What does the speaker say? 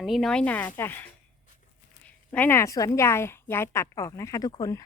อันนี้น้อยนาจ้ะ น้อยนาสวนยาย ยายตัดออกนะคะ ทุกคน